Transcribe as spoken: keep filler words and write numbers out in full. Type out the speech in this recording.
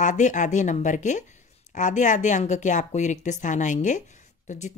आधे आधे नंबर के, आधे आधे अंक के आपको ये रिक्त स्थान आएंगे। तो जितने।